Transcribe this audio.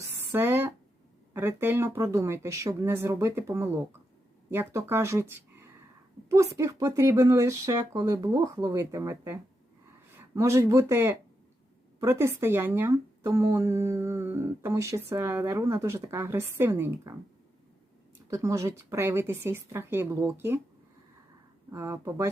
Все ретельно продумайте, щоб не зробити помилок. Як то кажуть, поспіх потрібен лише, коли блох ловитимете. Можуть бути протистояння, тому що ця руна дуже така агресивненька. Тут можуть проявитися і страхи, і блоки.